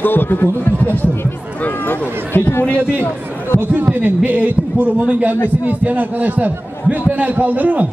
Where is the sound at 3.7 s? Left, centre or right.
Right.